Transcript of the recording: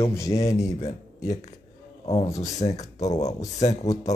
جانبا، ياك؟ 11 و 5 3 و 5 و.